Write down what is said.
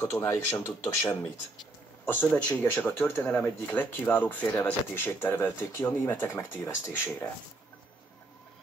Katonáik sem tudtak semmit. A szövetségesek a történelem egyik legkiválóbb félrevezetését tervelték ki a németek megtévesztésére.